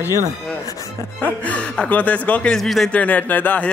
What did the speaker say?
Imagina. Acontece igual aqueles vídeos da internet, né? Dá ré.